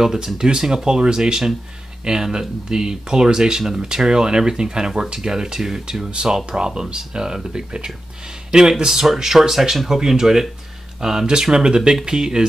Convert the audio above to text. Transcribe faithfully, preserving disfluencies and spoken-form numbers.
That's inducing a polarization, and the, the polarization of the material, and everything kind of work together to, to solve problems uh, of the big picture. Anyway, this is a short, short section. Hope you enjoyed it. Um, just remember the big P is